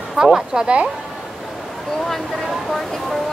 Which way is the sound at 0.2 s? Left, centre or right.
Centre.